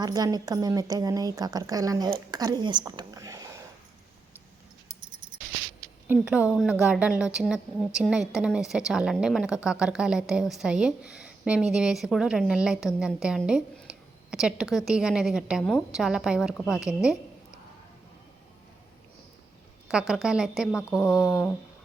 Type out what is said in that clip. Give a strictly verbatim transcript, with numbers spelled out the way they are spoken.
ఆర్గానిక్గా మేమైతే కానీ ఈ కాకరకాయలు అనేవి కర్రీ చేసుకుంటాం. ఇంట్లో ఉన్న గార్డెన్లో చిన్న చిన్న విత్తనం వేస్తే చాలండి, మనకు కాకరకాయలు అయితే వస్తాయి. మేము ఇది వేసి కూడా రెండు నెలలు అవుతుంది అంతే అండి. ఆ చెట్టుకు తీగ అనేది కట్టాము, చాలా పై వరకు పాకింది. కాకరకాయలు అయితే మాకు.